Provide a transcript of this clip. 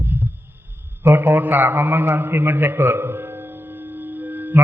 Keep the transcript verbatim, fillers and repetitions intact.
ตัวโทสะก็เหมือนกันที่มันจะเกิด